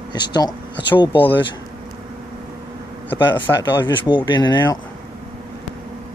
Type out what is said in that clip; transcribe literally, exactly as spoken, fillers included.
It's not at all bothered about the fact that I've just walked in and out.